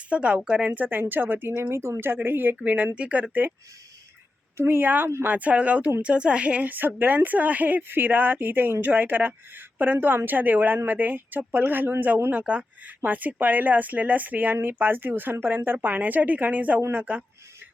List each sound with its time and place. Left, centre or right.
0.1 s speech: right
0.7 s a woman's voice: right
1.7 s a woman's voice: right
4.5 s a woman's voice: right